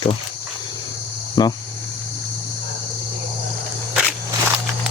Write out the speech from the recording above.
Ito. No?